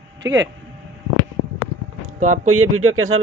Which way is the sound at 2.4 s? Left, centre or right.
Right.